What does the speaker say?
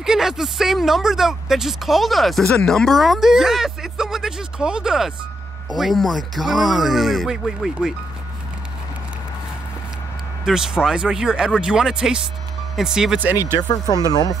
Has the same number that just called us. There's a number on there? Yes, it's the one that just called us. Oh my God. Wait. There's fries right here. Edward, do you want to taste and see if it's any different from the normal